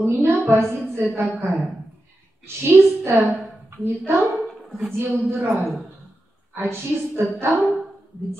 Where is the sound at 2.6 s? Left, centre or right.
Right.